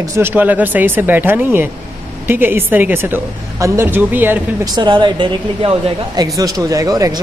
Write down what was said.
Exhaust वाला अगर सही से बैठा नहीं है, ठीक है, इस तरीके से, तो अंदर जो भी air fuel mixture आ रहा है डायरेक्टली क्या हो जाएगा, एग्जॉस्ट हो जाएगा। और